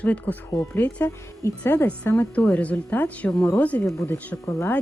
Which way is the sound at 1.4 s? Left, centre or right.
Left.